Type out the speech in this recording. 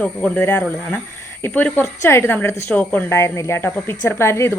Stock കൊണ്ടുവരാറുള്ളതാണ്. ഇപ്പോൾ ഒരു കുറച്ചായിട്ട് നമ്മുടെ അടുത്ത് സ്റ്റോക്ക് ഉണ്ടായിരുന്നില്ല കേട്ടോ. അപ്പോൾ പിക്ചർ പ്ലാന്റിൽ.